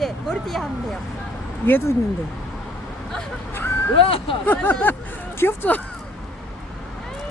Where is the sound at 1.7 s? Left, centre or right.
Left.